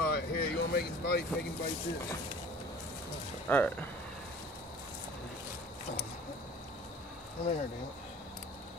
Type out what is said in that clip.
All right, here, you want to make him bite? Make him bite this. All right. Come here, damn it.